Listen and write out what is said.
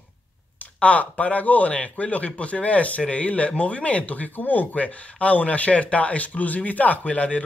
a paragone quello che poteva essere il movimento, che comunque ha una certa esclusività, quella del